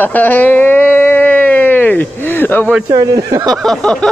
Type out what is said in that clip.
Hey! Oh, we're turning it off.